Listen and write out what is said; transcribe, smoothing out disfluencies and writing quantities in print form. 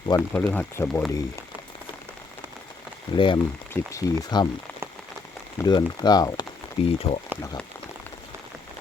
วันพฤหัสบดี แรม 14 ค่ำ เดือน 9 ปีเถาะนะครับ